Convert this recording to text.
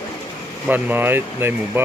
บ้านไม้ในหมู่บ้าน